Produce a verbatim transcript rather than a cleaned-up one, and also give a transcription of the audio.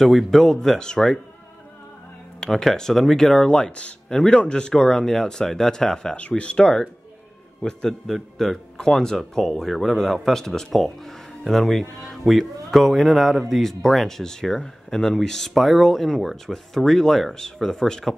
So we build this, right? Okay, so then we get our lights. And we don't just go around the outside, that's half-assed. We start with the, the, the Kwanzaa pole here, whatever the hell, Festivus pole. And then we, we go in and out of these branches here, and then we spiral inwards with three layers for the first couple.